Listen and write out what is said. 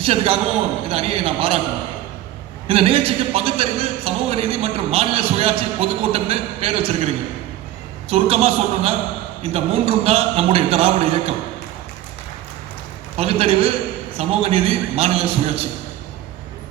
விஷயத்துக்காகவும் இந்த அணியை நான் பாராட்டணும். இந்த நிகழ்ச்சிக்கு பகுத்தறிவு, சமூக நீதி மற்றும் மாநில சுயாட்சி பொதுக்கூட்டம்னு பேர் வச்சிருக்கிறீங்க. சுருக்கமா சொல்லணும்னா இந்த மூன்றும் தான் நம்முடைய திராவிட இயக்கம். பகுத்தறிவு, சமூக நீதி, மாநில சுயாட்சி.